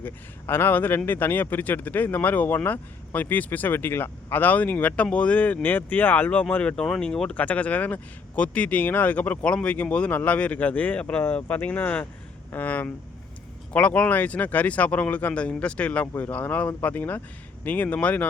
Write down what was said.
அதனால் வந்து ரெண்டையும் தனியாக பிரித்து எடுத்துகிட்டு இந்த மாதிரி ஒவ்வொன்றா கொஞ்சம் பீஸ் பீஸாக வெட்டிக்கலாம். அதாவது நீங்கள் வெட்டும் போது நேர்த்தியாக அல்வா மாதிரி வெட்டணும். நீங்கள் போட்டு கச்ச கச்ச கச்சன்னு கொத்திட்டிங்கன்னா அதுக்கப்புறம் குழம்பு வைக்கும்போது நல்லாவே இருக்காது. அப்புறம் பார்த்தீங்கன்னா கொல கொலன்னு ஆயிடுச்சுன்னா கறி சாப்பிட்றவங்களுக்கு அந்த இன்ட்ரெஸ்ட்டே இல்லாமல் போயிடும். அதனால் வந்து பார்த்தீங்கன்னா நீங்கள் இந்த மாதிரி.